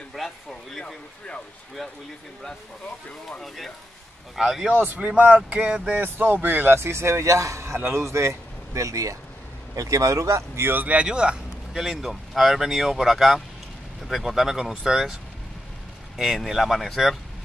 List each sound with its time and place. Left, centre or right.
0.1 s a sound: centre
3.4 s speech: centre
4.4 s speech: centre
4.7 s speech: right
5.9 s speech: right
6.9 s speech: right
10.6 s speech: right
11.0 s vehicle: centre
11.8 s speech: centre
16.2 s speech: centre